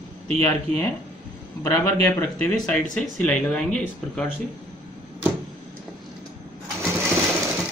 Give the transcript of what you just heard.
तैयार किए हैं। बराबर गैप रखते हुए साइड से सिलाई लगाएंगे इस प्रकार से।